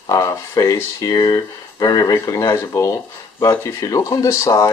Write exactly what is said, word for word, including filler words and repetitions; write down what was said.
uh, face here, very recognizable. But if you look on the side,